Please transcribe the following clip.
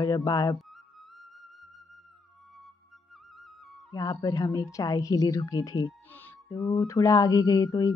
और यहाँ पर हम एक चाय के लिए रुके थे। तो थोड़ा आगे गए तो एक।